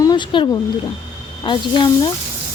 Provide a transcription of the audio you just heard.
নমস্কার বন্ধুরা, আজকে আমরা